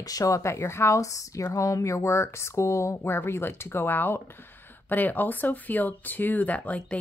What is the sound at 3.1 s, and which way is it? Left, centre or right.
Speech, left.